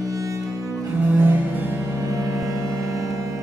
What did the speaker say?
(no speech)